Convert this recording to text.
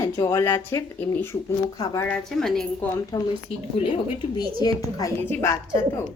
জল আছে, এমনি শুকনো খাবার আছে, মানে গম টম ওই সিটগুলো ওকে একটু ভিজিয়ে একটু খাইয়েছি, বাচ্চা তো।